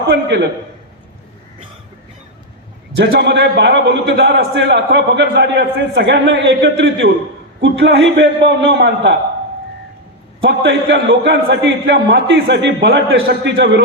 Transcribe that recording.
स्थापन केलं, ज्याच्यामध्ये 12 बलुतेदार असेल, 18 फगरजाडी असेल, सगळ्यांना एकत्रित येऊन कुठलाही भेदभाव न मानता फक्त इथल्या लोकांसाठी, इथल्या मातीसाठी बलाढ्य शक्तीच्या विरोधात.